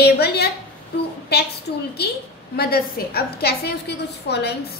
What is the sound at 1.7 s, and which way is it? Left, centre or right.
A woman's voice, left.